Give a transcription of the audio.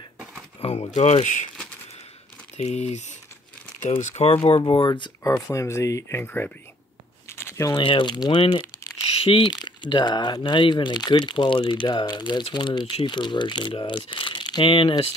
Oh my gosh. Those cardboard boards are flimsy and crappy. You only have one cheap die, not even a good quality die. That's one of the cheaper version dies. And a